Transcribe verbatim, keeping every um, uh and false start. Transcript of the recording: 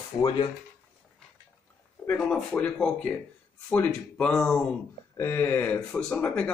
Folha, vou pegar uma folha qualquer, folha de pão, é, você não vai pegar